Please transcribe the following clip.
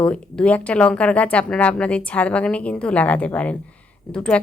দু একটা লঙ্কার গাছ আপনারা আপনাদের ছাদ বাগানে কিন্তু লাগাতে পারেন। দুটো।